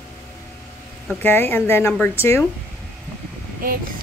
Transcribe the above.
Okay, and then number 2? It's